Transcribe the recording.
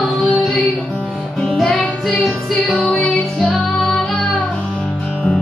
Be connected to each other.